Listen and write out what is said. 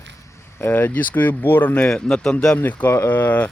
Дискові борони на тандемних.